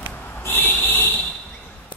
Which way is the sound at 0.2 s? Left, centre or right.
Left.